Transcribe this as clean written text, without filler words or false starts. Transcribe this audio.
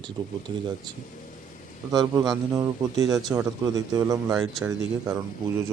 উপর থেকে যাচ্ছি। তো তারপর গান্ধীনগরের উপর দিয়ে যাচ্ছি, হঠাৎ করে দেখতে পেলাম লাইট চারিদিকে, কারণ পুজো।